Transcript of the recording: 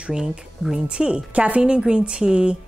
Drink green tea. Caffeine in green tea